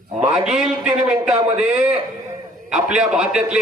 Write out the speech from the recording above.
मागील 3 मिनिटांमध्ये आपल्या भात्यातले.